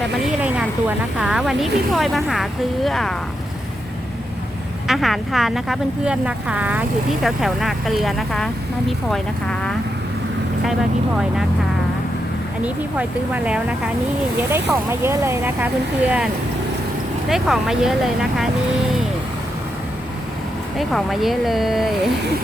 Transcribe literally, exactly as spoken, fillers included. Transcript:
แฟมิลี่รายงานตัวนะคะ วันนี้พี่พลอยมาหาซื้ออ่า อาหารทานนะคะเพื่อนๆนะคะ อยู่ที่แถวแถวนาเกลือนะคะบ้านพี่พลอยนะคะ ใกล้บ้านพี่พลอยนะคะ อันนี้พี่พลอยซื้อมาแล้วนะคะ นี่เยอะได้ของมาเยอะเลยนะคะ เพื่อนๆได้ของมาเยอะเลยนะคะ นี่ ได้ของมาเยอะเลย